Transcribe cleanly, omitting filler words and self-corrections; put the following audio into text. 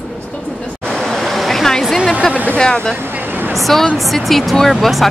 إحنا عايزين نركب البتاع ده، Seoul City Tour Bus.